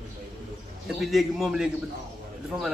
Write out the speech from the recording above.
Et puis léegi moom léegi dafa mën.